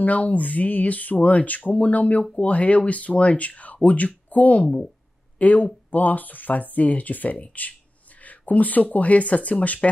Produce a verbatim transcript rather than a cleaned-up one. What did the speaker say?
Não vi isso antes, como não me ocorreu isso antes, ou de como eu posso fazer diferente. Como se ocorresse assim uma espécie